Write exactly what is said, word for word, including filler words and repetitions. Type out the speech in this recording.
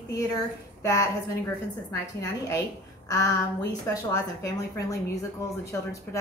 Theater that has been in Griffin since nineteen ninety-eight. Um, we specialize in family-friendly musicals and children's productions.